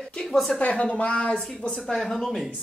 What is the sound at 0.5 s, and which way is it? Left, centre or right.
Speech, left.